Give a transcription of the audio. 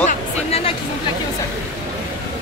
C'est une nana qu'ils ont plaquée au sol.